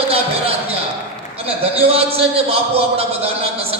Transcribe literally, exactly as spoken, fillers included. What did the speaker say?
બધા ભેરા થયા અને ધન્યવાદ છે કે બાપુ આપણા બધાના કસરા.